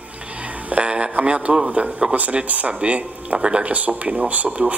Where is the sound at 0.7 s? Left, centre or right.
Right.